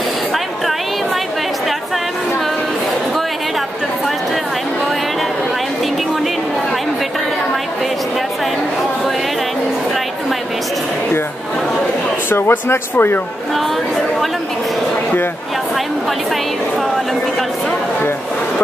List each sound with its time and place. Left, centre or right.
12.3 s speech: left